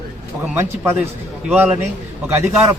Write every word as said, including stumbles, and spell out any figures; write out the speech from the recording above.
ఒక మంచి పదవి ఇవ్వాలని, ఒక అధికార.